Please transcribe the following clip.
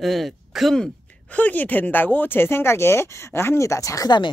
금, 흙이 된다고 제 생각에 합니다. 자, 그 다음에.